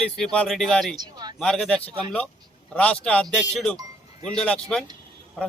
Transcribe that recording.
శ్రీపాల్ రెడ్డి గారి మార్గదర్శకంలో రాష్ట్ర అధ్యక్షుడు గుండు లక్ష్మణ్,